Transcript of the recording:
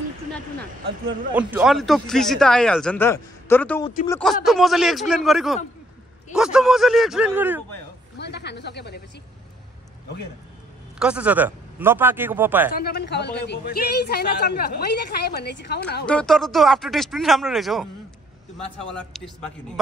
Tuna tuna. अनि त्यो fishy त आइहाल्छ नि त, तर त्यो तिमीले कस्तो मजाले एक्सप्लेन गरेको, कस्तो मजाले एक्सप्लेन गर्यो। मैले त खानु सकेँ भनेपछि। हो कि होइन? कस्तो छ त नपाकेको पपाया? चन्द्र पनि खाऊ अलिकति। केही छैन चन्द्र, मैले खाएँ भने चाहिँ खाऊ न हौ। तर त्यो आफ्टर टेस्ट पनि राम्रो रहेछ हौ। त्यो माछावाला टेस्ट बाँकी हुने।